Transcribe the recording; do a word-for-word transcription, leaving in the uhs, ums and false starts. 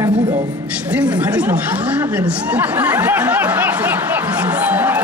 Hut auf. Stimmt, du hattest noch Haare, das stimmt.